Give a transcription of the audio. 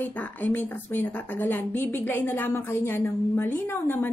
Ay mientras po yung natatagalan. Bibiglain na lamang kayo niya ng malinaw na